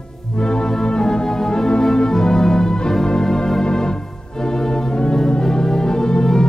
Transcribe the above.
(no speech)